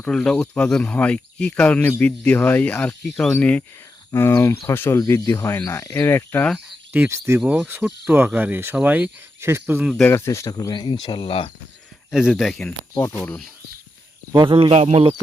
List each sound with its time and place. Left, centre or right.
0.1 s speech: centre
4.1 s speech: left
4.9 s speech: left
6.9 s speech: centre
10.1 s speech: left
10.5 s speech: left
12.1 s speech: centre
14.3 s speech: right